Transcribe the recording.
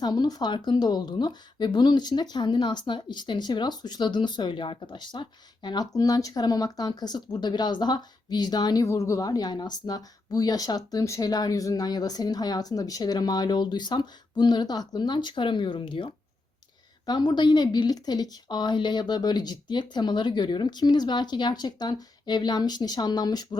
Bunun farkında olduğunu ve bunun için de kendini aslında içten içe biraz suçladığını söylüyor arkadaşlar. Yani aklından çıkaramamaktan kasıt burada biraz daha vicdani vurgu var. Yani aslında bu yaşattığım şeyler yüzünden ya da senin hayatında bir şeylere mal olduysam bunları da aklımdan çıkaramıyorum diyor. Ben burada yine birliktelik, aile ya da böyle ciddiyet temaları görüyorum. Kiminiz belki gerçekten evlenmiş, nişanlanmış,